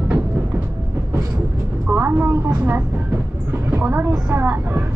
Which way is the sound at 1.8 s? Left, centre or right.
Right.